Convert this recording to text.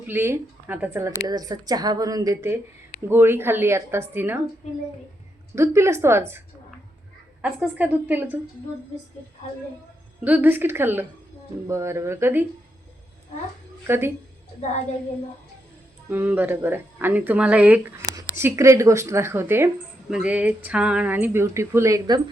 झोपली. आता चला, तिला जरासं चहा बनवून देते. गोळी खाल्ली आत्ताच तिनं. दूध पिलंस तू आज? आज कसं काय दूध पिलं तू? दूध बिस्किट खाल्ले. दूध बिस्किट खाल्लं. बरं बरं. कधी? कधी? दादा गेलो. बरं बरं. आणि तुम्हाला एक सिक्रेट गोष्ट दाखवते, म्हणजे छान आणि ब्युटिफुल एकदम.